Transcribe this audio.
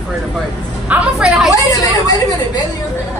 Afraid of heights. I'm afraid of heights. Wait a minute, wait a minute. Bailey, you're afraid of heights.